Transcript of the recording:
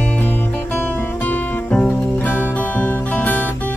(no speech)